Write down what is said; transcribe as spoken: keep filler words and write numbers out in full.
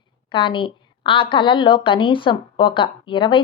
కానీ ఆ కలల్లో కనీసం ఒక ఇరవై.